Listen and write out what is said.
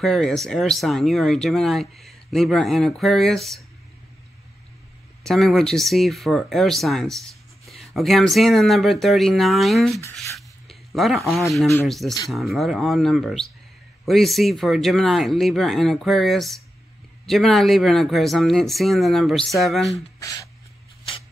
Aquarius, air sign. You are a Gemini, Libra, and Aquarius. Tell me what you see for air signs. Okay, I'm seeing the number 39. A lot of odd numbers this time. A lot of odd numbers. What do you see for Gemini, Libra, and Aquarius? Gemini, Libra, and Aquarius. I'm seeing the number 7.